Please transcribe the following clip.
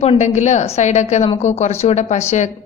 ഉണ്ടെങ്കിൽ സൈഡൊക്കെ നമുക്ക് കുറച്ചുകൂടെ പശ.